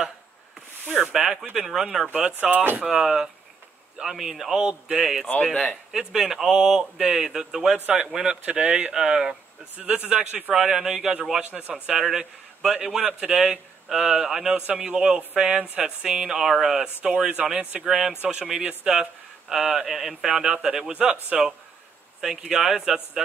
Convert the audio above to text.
We are back. We've been running our butts off. I mean, all day. All day. It's been all day. The website went up today. This is actually Friday. I know you guys are watching this on Saturday, but it went up today. I know some of you loyal fans have seen our stories on Instagram, social media stuff, and found out that it was up. So thank you guys. That's